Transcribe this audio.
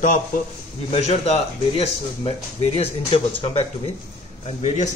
Top, we measure the various intervals. Come back to me. And various